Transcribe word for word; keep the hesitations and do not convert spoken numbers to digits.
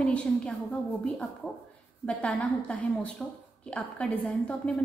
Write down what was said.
Combination क्या होगा वो भी आपको बताना होता है मोस्ट ऑफ, कि आपका डिज़ाइन तो आपने।